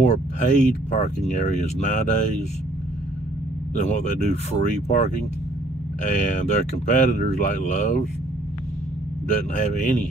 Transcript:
More paid parking areas nowadays than what they do free parking, and their competitors like Love's doesn't have any.